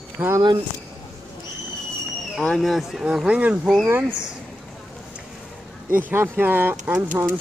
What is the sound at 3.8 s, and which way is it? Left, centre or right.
Speech, right.